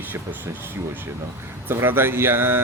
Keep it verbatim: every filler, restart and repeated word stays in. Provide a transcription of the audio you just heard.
Poszczęściło się. No. Co prawda ja.